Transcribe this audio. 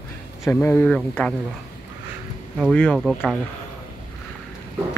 前面有兩間噶啦，有呢好多間啊。